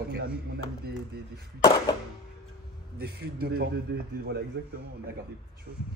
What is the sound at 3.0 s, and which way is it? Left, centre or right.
A man's voice, right.